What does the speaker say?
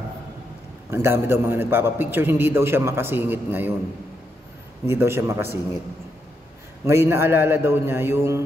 Ang dami daw mga nagpapapicture, hindi daw siya makasingit ngayon. Hindi daw siya makasingit. Ngayon naalala daw niya yung